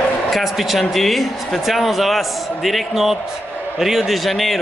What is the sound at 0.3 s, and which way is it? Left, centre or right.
Speech, centre.